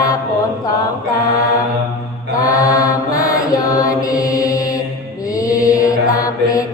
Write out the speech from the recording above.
ผลของกรรม Kammayoni มีกรรมเป็น